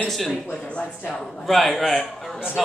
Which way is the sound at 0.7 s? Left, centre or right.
Left.